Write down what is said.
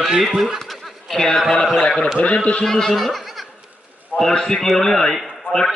শ্রীপুর। খেলার ফলাফল এখনো পর্যন্ত 0-0। পরিস্থিতি অনুযায়ী।